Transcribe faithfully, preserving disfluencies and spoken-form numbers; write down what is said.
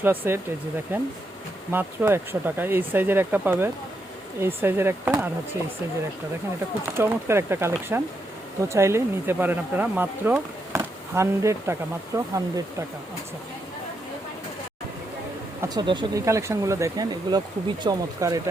Set, এই যে দেখেন, মাত্র একশো টাকা। এই সাইজের একটা পাবেন, এই সাইজের একটা, আর হচ্ছে এই সাইজের একটা। দেখেন, এটা খুব চমৎকার একটা কালেকশান। তো চাইলে নিতে পারেন আপনারা, মাত্র হান্ড্রেড টাকা, মাত্র হান্ড্রেড টাকা। আচ্ছা আচ্ছা দর্শক, এই কালেকশানগুলো দেখেন, এগুলো খুবই চমৎকার। এটা।